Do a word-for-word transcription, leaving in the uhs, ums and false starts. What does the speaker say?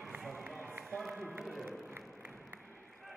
За два Спарту Петров.